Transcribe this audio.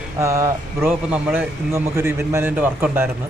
Bro, അപ്പോൾ ഇന്ന് നമുക്കൊരു event management work ഉണ്ടായിരുന്നു.